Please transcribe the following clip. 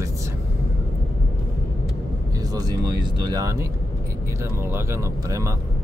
Izlazimo iz Doljani i idemo lagano prema